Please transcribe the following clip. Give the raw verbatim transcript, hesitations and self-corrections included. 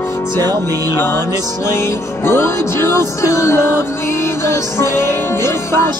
Tell me honestly, would you still love me the same if I